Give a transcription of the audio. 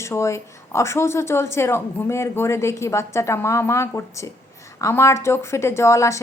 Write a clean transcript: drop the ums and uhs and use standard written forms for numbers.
শোয়। অশৌচ চলছে, ঘুমের ঘোরে দেখি বাচ্চাটা মা মা করছে। আমার চোখ ফেটে জল আসে।